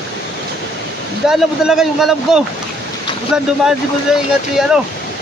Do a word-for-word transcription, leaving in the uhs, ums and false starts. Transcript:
Hindi alam mo talaga yung alam ko. Kung saan dumaan si Boss Ingat si ano.